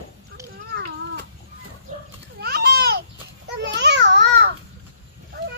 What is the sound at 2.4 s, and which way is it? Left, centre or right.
Babbling, right.